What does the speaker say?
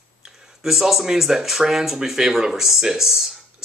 This also means that trans will be favored over cis.